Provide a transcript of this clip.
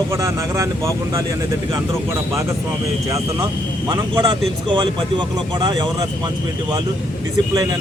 కూడా నగరాన్ని బాగుండాలి అనేటట్టుగా అందరం కూడా భాగస్వామ్యం చేస్తున్నాం. మనం కూడా తెలుసుకోవాలి, ప్రతి ఒక్కరు కూడా ఎవరు రెస్పాన్సిబిలిటీ వాళ్ళు, డిసిప్లైన్.